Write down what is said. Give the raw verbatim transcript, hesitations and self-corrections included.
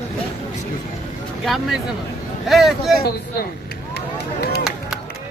Gapmaysizmi? Hey,